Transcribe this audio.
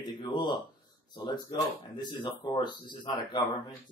The Geulah. So let's go. And this is, of course, this is not a government.